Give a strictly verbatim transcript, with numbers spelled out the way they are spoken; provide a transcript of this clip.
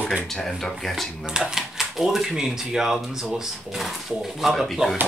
Going to end up getting them. Or the community gardens, or or, or other Well, that'd be plots. Good.